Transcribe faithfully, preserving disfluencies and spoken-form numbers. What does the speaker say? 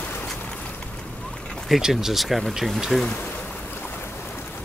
Pigeons are scavenging too.